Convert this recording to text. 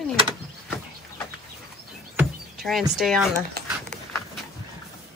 Try and stay on the.